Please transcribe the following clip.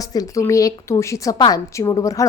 असतील तर तुम्ही एक तुळशीचं पान, चिमूटभर हळद.